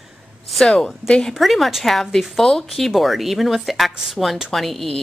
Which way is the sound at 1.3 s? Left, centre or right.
Centre.